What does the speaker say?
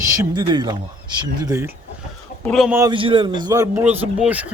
Şimdi değil ama. Şimdi değil. Burada mavicilerimiz var. Burası boş.